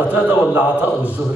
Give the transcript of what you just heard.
قتادة ولا عطاء والزهري؟